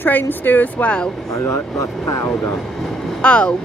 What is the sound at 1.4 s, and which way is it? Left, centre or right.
Speech, left.